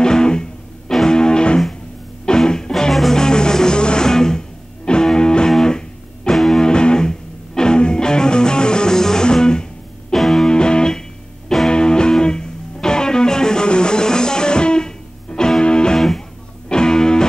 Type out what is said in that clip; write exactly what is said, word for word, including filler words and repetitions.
(no speech)